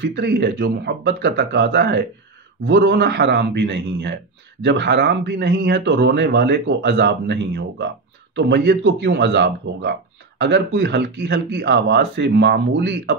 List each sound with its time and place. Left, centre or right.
0.0 s a man's voice: right